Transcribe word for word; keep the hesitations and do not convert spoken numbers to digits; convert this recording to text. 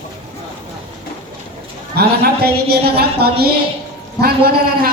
เอาละครับใจเย็นๆนะครับ ตอนนี้ท่านวัฒนธรรม